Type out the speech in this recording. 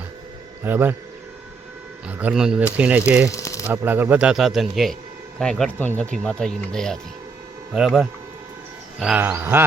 બરાબર. આ ઘરનું જ મશીન છે, આપણા ઘર બધા સાધન છે, કાંઈ ઘટતું જ નથી માતાજીની દયાથી. બરાબર. હા.